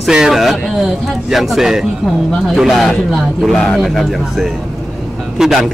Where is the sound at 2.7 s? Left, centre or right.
Centre.